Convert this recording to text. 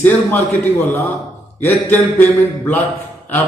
Share marketing వల్ల Airtel payment black app.